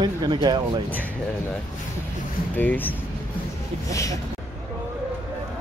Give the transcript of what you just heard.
Think you're going to get, Ollie? No. Booze.